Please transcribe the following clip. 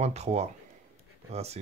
3 racine.